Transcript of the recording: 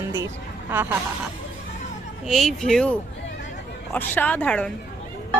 মন্দির, আহা হা হা, এই ভিউ অসাধারণ।